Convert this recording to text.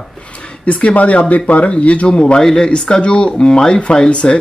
इसके बाद आप देख पा रहे हैं ये जो मोबाइल है इसका जो माई फाइल्स है।